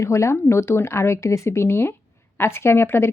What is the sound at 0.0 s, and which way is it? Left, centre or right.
A woman's voice, left.